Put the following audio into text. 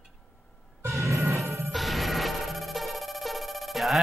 Jeg.